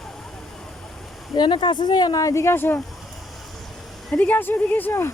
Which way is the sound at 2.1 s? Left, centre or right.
Left.